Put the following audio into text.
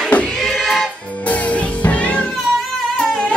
Your spirit.